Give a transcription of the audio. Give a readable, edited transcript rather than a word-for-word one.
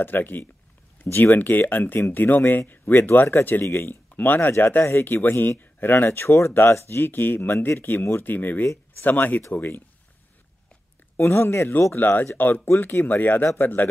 यात्रा की। जीवन के अंतिम दिनों में वे द्वारका चली गईं। माना जाता है कि वहीं रणछोड़ दास जी की मंदिर की मूर्ति में वे समाहित हो गईं। उन्होंने लोकलाज और कुल की मर्यादा पर लगा।